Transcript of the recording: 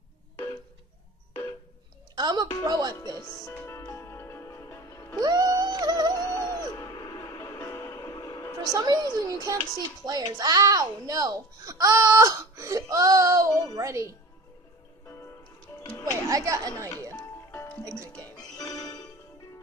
I'm a pro at this. Woo! For some reason, you can't see players. Ow! No. Oh! Oh, already. Wait, I got an idea. Exit game.